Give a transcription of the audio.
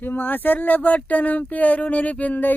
మాచర్ల పట్టణం పేరు నిలిపిందయ్యా.